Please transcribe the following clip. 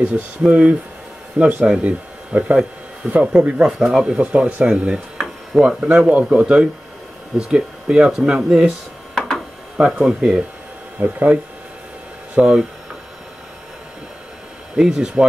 Is a smooth, no sanding, okay? In fact, I'll probably rough that up if I started sanding it. Right, but now what I've got to do is be able to mount this back on here, okay? So, easiest way.